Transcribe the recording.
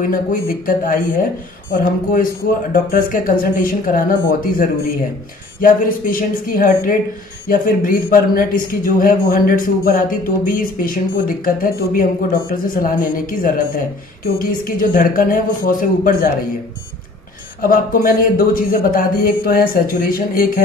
ना कोई दिक्कत आई है और हमको इसको डॉक्टर्स के कंसल्टेशन कराना बहुत ही ज़रूरी है। या फिर इस पेशेंट्स की हार्ट रेट या फिर ब्रीथ पर मिनट इसकी जो है वो 100 से ऊपर आती तो भी इस पेशेंट को दिक्कत है, तो भी हमको डॉक्टर से सलाह लेने की ज़रूरत है, क्योंकि इसकी जो धड़कन है वो 100 से ऊपर जा रही है। अब आपको मैंने ये दो चीज़ें बता दी, एक तो है सैचुरेशन, एक है।